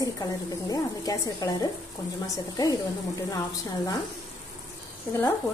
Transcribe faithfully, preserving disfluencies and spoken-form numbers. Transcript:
Colour இருக்குங்க இல்லையா, அந்த கேசரி கலரு கொஞ்சமாக சேர்த்துக்க. இது வந்து முற்றிலும் ஆப்ஷனல் தான். இதில்.